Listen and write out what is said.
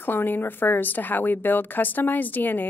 Cloning refers to how we build customized DNA